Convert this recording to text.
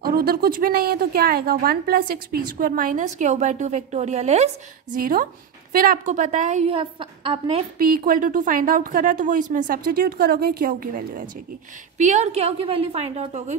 और उधर कुछ भी नहीं है तो क्या आएगा? 1 plus 6 p square minus q by 2 factorial is 0। फिर आपको पता है, you have आपने p equal to 2 find out करा तो वो इसमें सब्सटीट्यूट करोगे, क्यू की वैल्यू आ जाएगी। पी और क्यू की value find out हो गई।